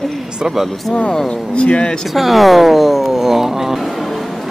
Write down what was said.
È strabello sto. Wow. Si è Ciao.